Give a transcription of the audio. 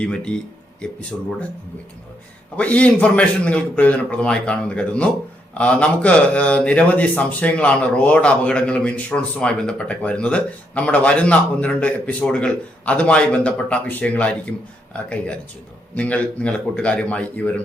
മറ്റ് ഈ എപ്പിസോഡിലൂടെ പങ്കുവയ്ക്കുന്നത്. അപ്പോൾ ഈ ഇൻഫർമേഷൻ നിങ്ങൾക്ക് പ്രയോജനപ്രദമായി കാണുമെന്ന് കരുതുന്നു. നമുക്ക് നിരവധി സംശയങ്ങളാണ് റോഡ് അപകടങ്ങളും ഇൻഷുറൻസുമായി ബന്ധപ്പെട്ടൊക്കെ വരുന്നത്. നമ്മുടെ വരുന്ന ഒന്ന് രണ്ട് എപ്പിസോഡുകൾ അതുമായി ബന്ധപ്പെട്ട വിഷയങ്ങളായിരിക്കും കൈകാര്യം ചെയ്യുന്നത്. നിങ്ങൾ നിങ്ങളുടെ കൂട്ടുകാരുമായി ഈ വിവരം.